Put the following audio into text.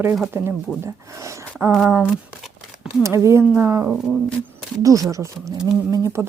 Пригати не буде. Він дуже розумний. Мені подобається.